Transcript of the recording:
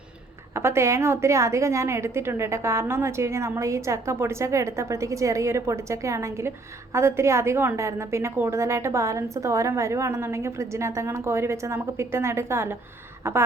അപ്പോൾ തേങ്ങ ഒത്തിരി അധികം ഞാൻ എടുത്തിട്ടുണ്ട് കേട്ടോ. കാരണം എന്ന് വെച്ച് കഴിഞ്ഞാൽ നമ്മൾ ഈ ചക്ക പൊടിച്ചക്ക എടുത്തപ്പോഴത്തേക്ക് ചെറിയൊരു പൊടിച്ചക്കയാണെങ്കിൽ അത് ഒത്തിരി അധികം ഉണ്ടായിരുന്നു. പിന്നെ കൂടുതലായിട്ട് ബാലൻസ് തോരൻ വരുവാണെന്നുണ്ടെങ്കിൽ ഫ്രിഡ്ജിനകത്തെങ്ങാനും കോരി വെച്ചാൽ നമുക്ക് പിറ്റേന്ന് എടുക്കാമല്ലോ. അപ്പോൾ.